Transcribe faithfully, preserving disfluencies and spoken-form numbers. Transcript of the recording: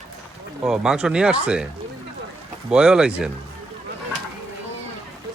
ও, মাংস নিয়ে আসছে, বয়ও লাইছেন।